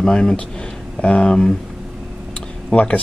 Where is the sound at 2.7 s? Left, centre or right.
Left.